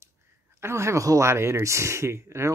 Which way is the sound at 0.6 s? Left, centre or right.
Right.